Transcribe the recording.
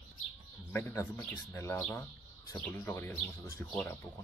Μένει να δούμε και στην Ελλάδα, σε πολλούς λογαριασμούς εδώ στη χώρα που έχουν.